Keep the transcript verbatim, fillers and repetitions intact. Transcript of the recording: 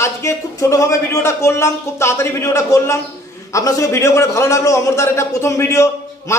আজকে খুব ছোটোভাবে ভিডিওটা করলাম, খুব তাড়াতাড়ি ভিডিওটা করলাম। আপনার সঙ্গে ভিডিও করে ভালো লাগলো। অমরদার এটা প্রথম ভিডিও।